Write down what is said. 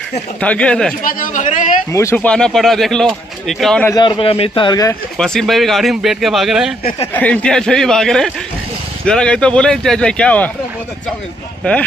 थक गए थे, मुंह छुपाना पड़ा। देख लो 51,000 रुपए का मैच हार गए। वसीम भाई भी गाड़ी में बैठ के भाग रहे हैं, इम्तियाज भाई भी भाग रहे हैं। जरा गए तो बोले इम्तियाज भाई क्या हुआ? बहुत अच्छा मैच था।